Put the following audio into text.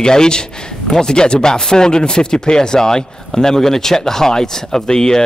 Gauge. It wants to get to about 450 psi, and then we're going to check the height of the